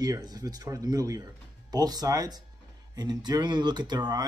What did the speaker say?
Ear, as if it's toward the middle ear, both sides, and endearingly look at their eyes.